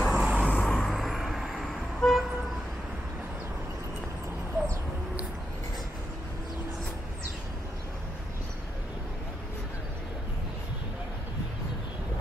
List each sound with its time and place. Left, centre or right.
0.0 s vehicle: centre
0.5 s vehicle: left
0.8 s vehicle: centre